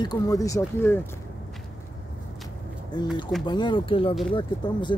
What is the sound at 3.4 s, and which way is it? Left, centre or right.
Speech, centre.